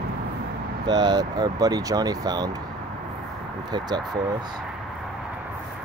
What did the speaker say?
that our buddy Johnny found and picked up for us.